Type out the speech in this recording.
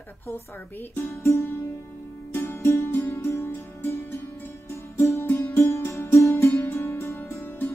A pulse or a beat.